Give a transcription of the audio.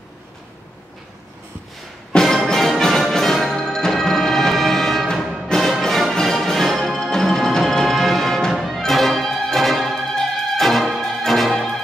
(no speech)